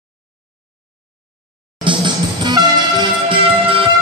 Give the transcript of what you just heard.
(no speech)